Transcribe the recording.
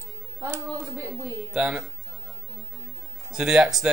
That looks a bit weird. Damn it. See the axe there?